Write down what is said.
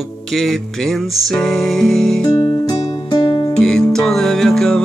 Que pensé que todo había acabado.